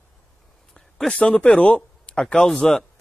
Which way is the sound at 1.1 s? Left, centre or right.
Left.